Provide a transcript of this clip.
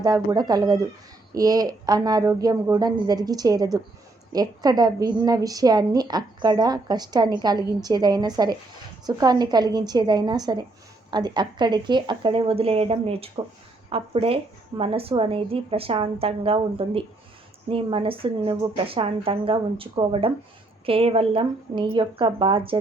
కూడా కలగదు. ఏ అనారోగ్యం కూడా నీ దరికి చేరదు. ఎక్కడ విన్న విషయాన్ని అక్కడ కష్టాన్ని కలిగించేదైనా సరే, సుఖాన్ని కలిగించేదైనా సరే, అది అక్కడికే అక్కడే వదిలేయడం నేర్చుకో. అప్పుడే మనసు అనేది ప్రశాంతంగా ఉంటుంది. నీ మనసుని నువ్వు ప్రశాంతంగా ఉంచుకోవడం కేవలం నీ యొక్క బాధ్యత.